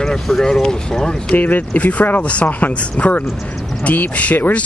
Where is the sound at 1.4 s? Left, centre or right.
Left.